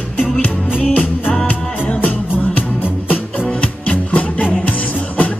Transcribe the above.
Do you mean I am the one who dance on the